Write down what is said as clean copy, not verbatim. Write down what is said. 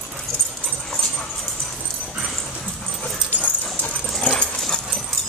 (no speech)